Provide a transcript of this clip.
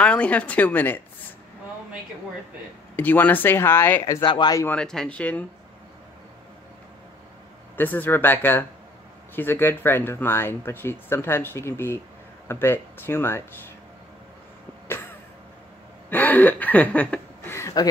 I only have 2 minutes. Well, make it worth it. Do you want to say hi? Is that why you want attention? This is Rebecca. She's a good friend of mine, but sometimes she can be a bit too much. Okay.